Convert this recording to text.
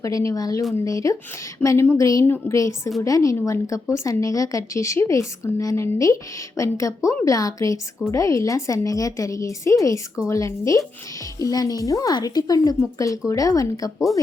ఇష్టపడని వాళ్ళు ఉండేరు. మనము గ్రీన్ గ్రేప్స్ కూడా నేను 1 కప్పు సన్నగా కట్ చేసి వేసుకున్నానండి. 1 cup black grapes కూడా ఇలా సన్నగా తరిగేసి వేసుకోవాలండి. ఇలా నేను అరటిపండు ముక్కలు కూడా 1 కప్పు.